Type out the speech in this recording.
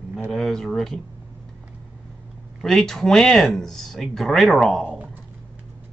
Meadows rookie. For the Twins, a Graterol.